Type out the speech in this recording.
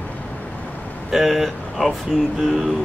Ao fim de